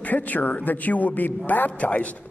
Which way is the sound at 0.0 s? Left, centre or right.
Left.